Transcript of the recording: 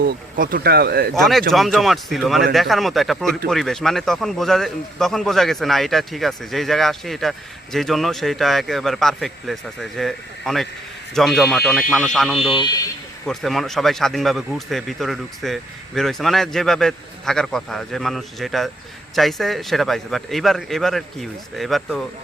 কতটা অনেক জমজমাট ছিল, মানে বলেন তো। দেখার মতো একটা পরিবেশ। মানে তখন বোঝা গেছে না এটা ঠিক আছে, যেই জায়গায় আসছি এটা যেই জন্য সেইটা একেবারে পারফেক্ট প্লেস আছে, যে অনেক জমজমাট, অনেক মানুষ আনন্দ করছে, সবাই স্বাধীনভাবে ঘুরছে, ভিতরে ঢুকছে, বেরোইছে, মানে যেভাবে থাকার কথা, যে মানুষ যেটা চাইছে সেটা পাইছে। বাট এবারের কি হয়েছে, এবার তো।